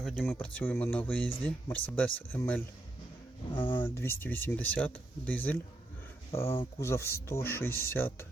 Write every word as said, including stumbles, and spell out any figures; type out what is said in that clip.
Сьогодні ми працюємо на виїзді. Mercedes M L двісті вісімдесят, дизель, кузов сто шістдесят.